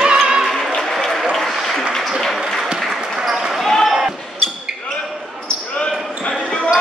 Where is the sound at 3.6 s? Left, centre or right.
Centre.